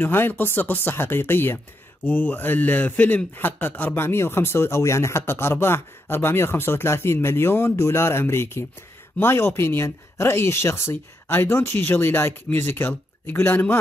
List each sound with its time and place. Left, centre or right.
0.0 s a man's voice: left